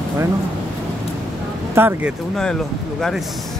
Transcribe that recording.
Bueno, Target, uno de los lugares